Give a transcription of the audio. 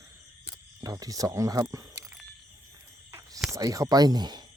รอบที่สองนะครับ ใส่เข้าไปนี่